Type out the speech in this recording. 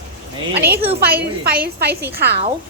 อันนี้คือไฟสีขาว